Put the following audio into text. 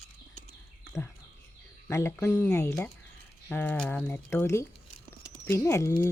നല്ല കുഞ്ഞയില, നെത്തോലി, പിന്നെ.